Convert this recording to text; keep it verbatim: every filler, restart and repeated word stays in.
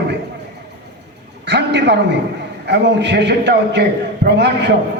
খান্তি পারমি, এবং শেষেরটা হচ্ছে প্রভাস্বর।